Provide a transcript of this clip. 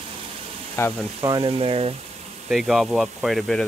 Having fun in there. They gobble up quite a bit of